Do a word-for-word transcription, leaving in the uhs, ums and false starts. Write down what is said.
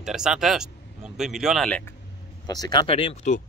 Interesante është, mund të bëj miliona lek. Po si kam perim këtu.